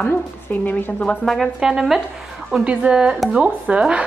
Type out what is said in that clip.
Deswegen nehme ich dann sowas mal ganz gerne mit. Und diese Soße